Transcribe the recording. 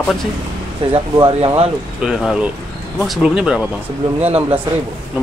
Kapan sih? Sejak 2 hari yang lalu. 2 hari yang lalu. Emang sebelumnya berapa, Bang? Sebelumnya 16.000.